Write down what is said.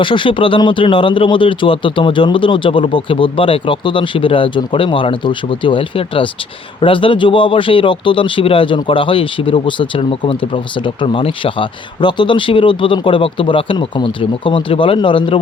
যশস্বী প্রধানমন্ত্রী নরেন্দ্র মোদীর 74তম জন্মদিন উদযাপন উপলক্ষে বুধবার এক রক্তদান শিবিরের আয়োজন করে মহারানী তুলসীবতী ওয়েলফেয়ার ট্রাস্ট। রাজধানীর যুব আবাসে এই রক্তদান শিবির আয়োজন করা হয়। এই শিবিরে উপস্থিত ছিলেন মুখ্যমন্ত্রী প্রফেসর ডক্টর মানিক সাহা। রক্তদান শিবির উদ্বোধন করে বক্তব্য রাখেন মুখ্যমন্ত্রী। মুখ্যমন্ত্রী বলেন, নরেন্দ্র